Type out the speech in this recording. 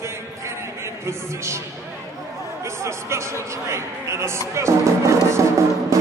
Getting in position. This is a special treat and a special first.